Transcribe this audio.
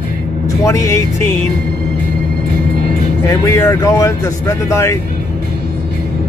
2018, and we are going to spend the night.